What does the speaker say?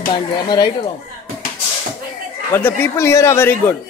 Bandra. Am I right or wrong? But the people here are very good.